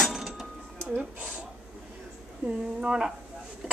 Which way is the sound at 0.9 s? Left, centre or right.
Right.